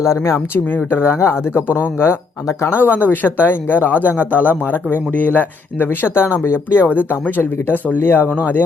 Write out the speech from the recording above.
எல்லாருமே அமுச்சுமே விட்டுறாங்க. அதுக்கப்புறம் இங்கே அந்த கனவு வந்த விஷயத்த இங்கே ராஜாங்கத்தால் மறக்கவே முடியல. இந்த விஷயத்த நம்ம எப்படியாவது தமிழ் செல்வி கிட்ட சொல்லி ஆகணும். அதே